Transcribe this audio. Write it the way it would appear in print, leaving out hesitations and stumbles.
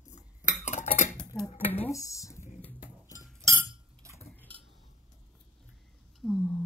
Tapos, oh.